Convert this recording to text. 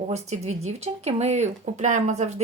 Ось ці дві дівчинки. Ми купляємо завжди.